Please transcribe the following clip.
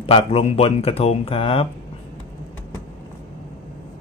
ปักลงบนกระทงครับ